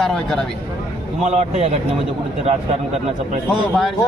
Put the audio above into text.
कारवाई करावी. तुम्हाला वाटतं या घटनेमध्ये कुठेतरी राजकारण करण्याचा प्रयत्न? हो, बाहेरच्या.